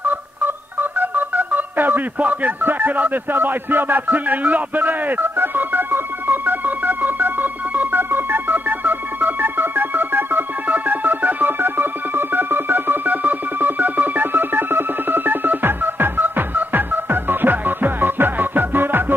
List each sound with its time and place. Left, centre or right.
0.0 s telephone dialing: right
2.6 s music: right